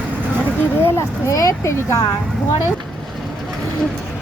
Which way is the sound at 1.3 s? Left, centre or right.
Left.